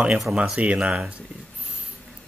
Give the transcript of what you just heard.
Informasi. Nah,